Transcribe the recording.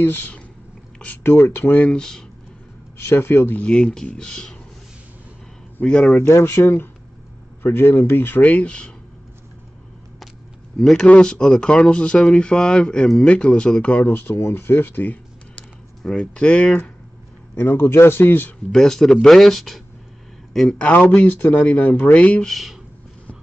Stewart Twins, Sheffield Yankees. We got a redemption for Jalen Beeks Rays. Mikolas of the Cardinals to 75 and Mikolas of the Cardinals to 150. Right there. And Uncle Jesse's best of the best. And Albies to 99 Braves.